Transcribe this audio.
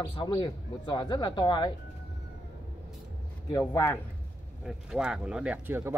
60.000 một giò rất là to đấy. Kiều vàng. Đây, hoa của nó đẹp chưa các bạn?